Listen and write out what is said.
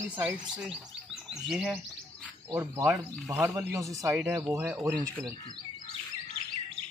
Side से ये है और बाहर वाली जो सी साइड है वो है ऑरेंज कलर की।